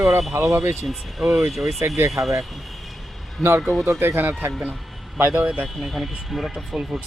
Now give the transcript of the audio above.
ওরা ভালোভাবেই চিনছে, ওই যে ওই সাইড দিয়ে খাবে এখন। নর কবুতর তো এখানে আর থাকবে না। By the way দেখেন এখানে কি সুন্দর একটা ফুল ফুটছে।